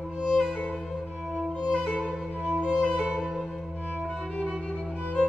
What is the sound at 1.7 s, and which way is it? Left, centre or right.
Music, left.